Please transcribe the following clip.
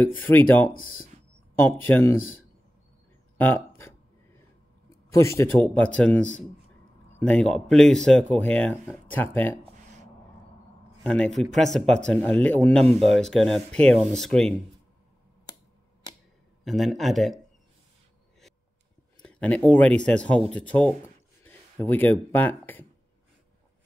Three dots, options, up, push to talk buttons, and then you've got a blue circle here, tap it, and if we press a button, a little number is going to appear on the screen, and then add it. And it already says hold to talk. If we go back,